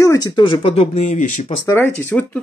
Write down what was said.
Делайте тоже подобные вещи, постарайтесь. Вот тут.